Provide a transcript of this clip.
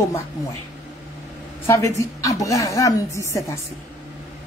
Lestomak mwen. Sa vle di Abraram di sètase.